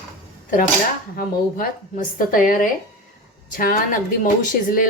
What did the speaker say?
तर आपला हा मऊ भात मस्त तयार आहे, छान अगदी मऊ शिजलेला.